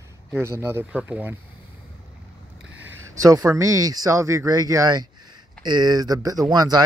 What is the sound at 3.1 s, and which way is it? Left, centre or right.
Speech, centre.